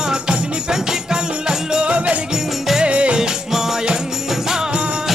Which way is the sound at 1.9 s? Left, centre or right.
Right.